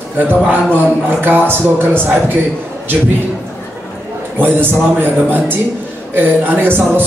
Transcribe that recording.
Dabcan waan arkaa sidoo kale saaxiibkay Jibriil. Waa idin salaamaya dhammaantiin. Aniga saa la.